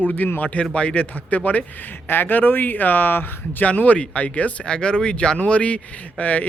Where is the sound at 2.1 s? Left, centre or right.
Left.